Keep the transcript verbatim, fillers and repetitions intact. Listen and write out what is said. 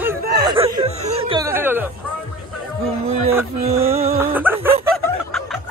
Go, go, go, go, go.